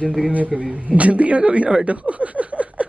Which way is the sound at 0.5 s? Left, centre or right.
Centre.